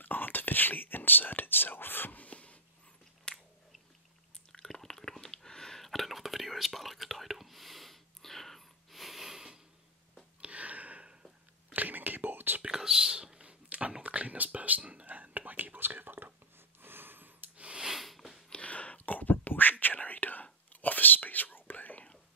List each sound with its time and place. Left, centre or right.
0.0 s speech: left
2.1 s a sound: left
3.3 s biting: centre
4.5 s drip: centre
5.8 s whispering: centre
10.4 s a sound: right
11.7 s whispering: right
12.6 s whispering: centre
13.4 s whispering: right
16.8 s snort: right
17.7 s sniff: centre
18.5 s a sound: left
19.0 s whispering: left